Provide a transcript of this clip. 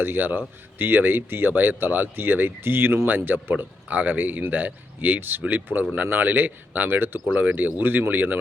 அதிகாரம், தீயவை தீய பயத்தலால் தீயவை தீயினும் அஞ்சப்படும். ஆகவே இந்த எய்ட்ஸ் விழிப்புணர்வு நன்னாளிலே நாம் எடுத்துக்கொள்ள வேண்டிய உறுதிமொழி என்ன?